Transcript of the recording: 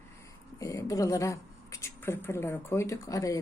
Buralara küçük pırpırlara koyduk. Araya.